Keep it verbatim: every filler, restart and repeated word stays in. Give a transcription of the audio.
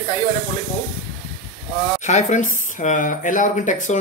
കൈ വരെ പൊള്ളിപ്പോവും. Hi friends, എല്ലാവർക്കും ടെക്സോൺ.